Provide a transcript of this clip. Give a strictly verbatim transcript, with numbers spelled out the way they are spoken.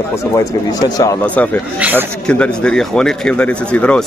خص الوايت ان شاء الله صافي. هاد كن داري دير يا اخواني قيم داري تيدروس.